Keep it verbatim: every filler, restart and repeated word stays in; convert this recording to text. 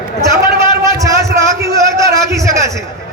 જમણવારમાં છાશ રાખી હોય તો રાખી શકાશે.